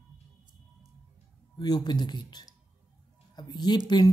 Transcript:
We open the gate. अब ये painting.